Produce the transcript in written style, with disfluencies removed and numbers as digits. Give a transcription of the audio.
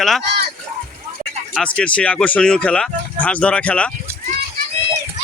খেলা, আজকের সেই আকর্ষণীয় খেলা, হাঁস ধরা খেলা।